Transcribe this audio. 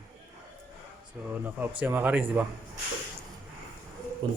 So naka-off siya mga karins, di ba?